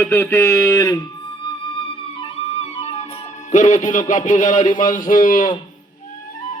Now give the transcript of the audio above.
होतील. करवतीनं कापली जाणारी माणसं.